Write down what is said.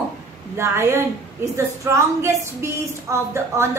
Lion is the strongest beast on the